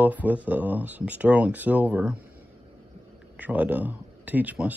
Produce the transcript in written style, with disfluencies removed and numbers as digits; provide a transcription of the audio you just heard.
Off with some sterling silver. Try to teach my